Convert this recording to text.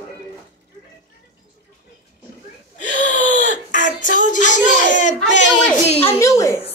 I told you she had babies. I knew it.